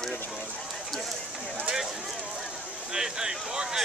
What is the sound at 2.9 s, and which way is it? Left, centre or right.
Speech, centre.